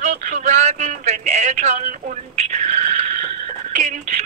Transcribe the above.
Sozusagen, wenn Eltern und Kind.